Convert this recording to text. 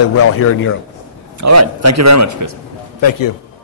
Well here in Europe. All right. Thank you very much, Chris. Thank you.